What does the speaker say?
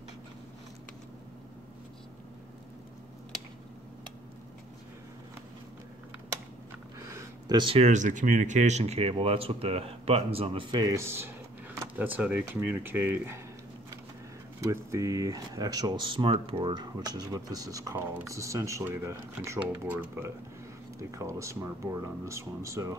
This here is the communication cable. That's what the buttons on the face, that's how they communicate with the actual smartboard, which is what this is called. It's essentially the control board, but they call it a smart board on this one. So